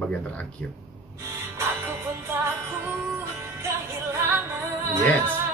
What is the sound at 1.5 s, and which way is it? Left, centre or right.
Music, right.